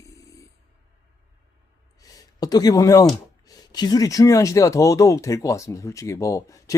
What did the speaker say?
어떻게 보면 기술이 중요한 시대가 더더욱 될 것 같습니다. 솔직히 뭐 제